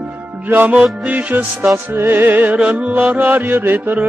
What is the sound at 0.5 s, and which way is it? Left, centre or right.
Music, right.